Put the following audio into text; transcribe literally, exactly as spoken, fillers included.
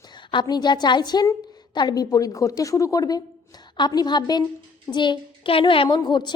আপনি যা চাইছেন তার বিপরীত ঘটতে শুরু করবে। আপনি ভাববেন যে কেন এমন ঘটছে।